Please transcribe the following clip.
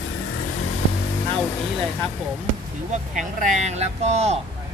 เท่านี้เลยครับผมถือว่าแข็งแรงแล้วก็